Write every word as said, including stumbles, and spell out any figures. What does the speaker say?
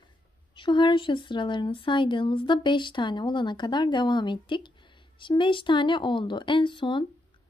Şu haroşa sıralarını saydığımızda beş tane olana kadar devam ettik. Şimdi beş tane oldu. En son